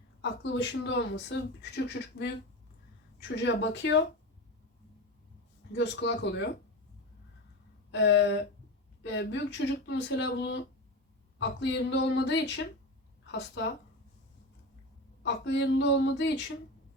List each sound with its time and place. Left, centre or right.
0.2 s speech: left
3.3 s speech: left
5.7 s speech: left
7.9 s a sound: left
9.0 s a woman's voice: left
15.2 s speech: left